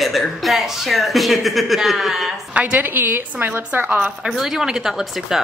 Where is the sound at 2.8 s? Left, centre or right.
Right.